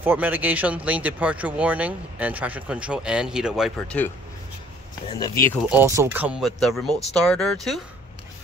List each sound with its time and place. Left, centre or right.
0.0 s speech: centre
5.2 s speech: centre
5.7 s speech: centre